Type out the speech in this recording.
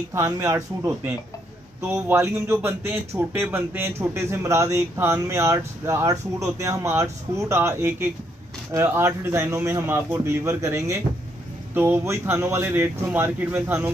एक थान में 8 सूट होते हैं, तो वॉल्यूम जो बनते हैं छोटे बनते हैं, छोटे से मुराद एक थान में आठ सूट होते हैं। हम 8 सूट एक एक 8 डिज़ाइनों में हम आपको डिलीवर करेंगे। तो वही थानों वाले रेट जो मार्केट में थानों।